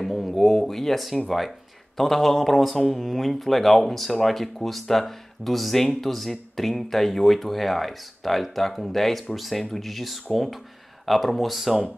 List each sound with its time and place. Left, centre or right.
0.0 s speech: centre